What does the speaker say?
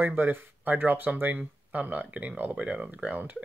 But if I drop something, I'm not getting all the way down on the ground.